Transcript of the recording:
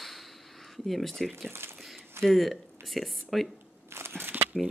Ge mig styrka. Vi ses. Oj. Min.